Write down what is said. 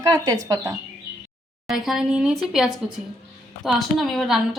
আর তেজপাতা। আর এখানে নিয়ে নিয়েছি পেঁয়াজ কুচি। তো আসুন আমি এবার রান্নাটা।